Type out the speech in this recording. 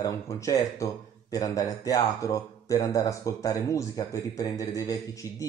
A un concerto, per andare a teatro, per andare ad ascoltare musica, per riprendere dei vecchi CD.